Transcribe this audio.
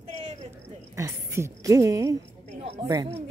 Así que, bueno.